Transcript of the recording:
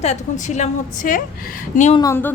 তো এতক্ষণ ছিলাম হচ্ছে নিউ নন্দন।